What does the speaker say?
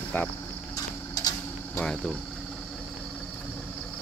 Mantap. Wah, itu.